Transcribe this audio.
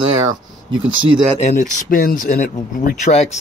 There, you can see that, and it spins and it retracts.